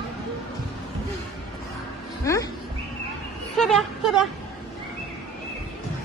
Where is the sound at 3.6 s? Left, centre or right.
Centre.